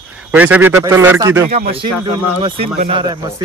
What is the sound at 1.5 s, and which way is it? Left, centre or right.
Speech, right.